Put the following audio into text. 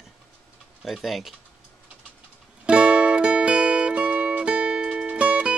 I think.